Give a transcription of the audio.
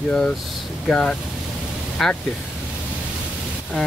Just got active.